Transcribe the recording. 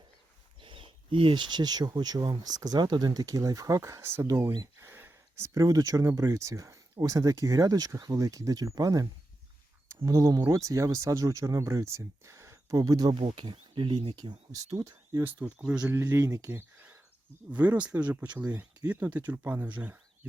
І ще що хочу вам сказати, один такий лайфхак садовий з приводу чорнобривців. Ось на таких грядочках великих, де тюльпани, в минулому році я висаджував чорнобривці по обидва боки лілійників. Ось тут і ось тут. Коли вже лілійники виросли, вже почали квітнути, тюльпани вже.